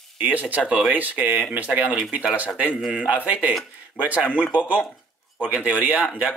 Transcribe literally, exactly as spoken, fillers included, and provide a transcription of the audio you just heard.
Y es echar todo, ¿veis? Que me está quedando limpita la sartén. Aceite, voy a echar muy poco, porque en teoría ya